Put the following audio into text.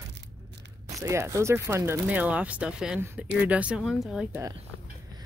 So yeah, those are fun to mail off stuff in. The iridescent ones, I like that.